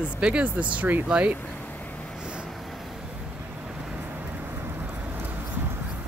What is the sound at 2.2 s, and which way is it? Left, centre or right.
Vehicle, centre.